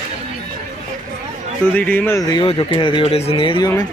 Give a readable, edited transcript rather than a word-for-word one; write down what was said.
तो रिडीमर रियो जो कि है रियो डे जनेरियो में।